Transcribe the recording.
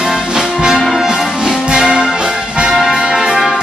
(no speech)